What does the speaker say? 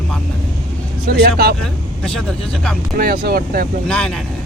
मानणार आहे. सर, या कशा दर्जाचं काम नाही असं वाटतंय आपल्याला? नाही नाही नाही.